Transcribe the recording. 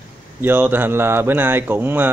Vô tình hình là bữa nay cũng.